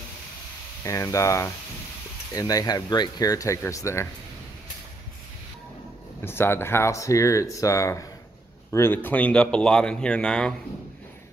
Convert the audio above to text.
And they have great caretakers there. Inside the house here, it's really cleaned up a lot in here now.